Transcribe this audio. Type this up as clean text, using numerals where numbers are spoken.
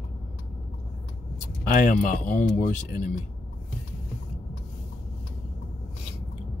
I am my own worst enemy.